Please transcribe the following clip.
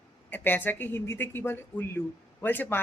পেঁচাকে হিন্দিতে কি বলে? উল্লু। বলছে।